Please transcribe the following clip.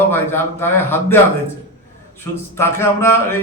ভাই যার গায়ে হাত দেওয়া হয়েছে, তাকে আমরা এই।